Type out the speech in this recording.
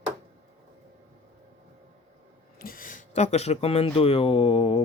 Також рекомендую.